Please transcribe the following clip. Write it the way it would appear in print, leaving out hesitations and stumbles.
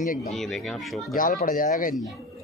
एकदम। ये देखें आप शौक जाल पड़ जाएगा इनमें।